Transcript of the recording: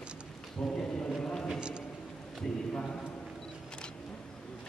ผมจะเชิญคณะศิษย์4ครับ